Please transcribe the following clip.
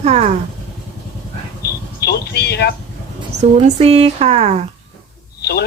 ค่ะ 04ครับ 04ค่ะ 0